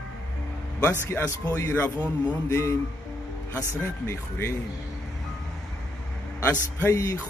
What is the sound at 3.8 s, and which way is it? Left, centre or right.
Speech, left.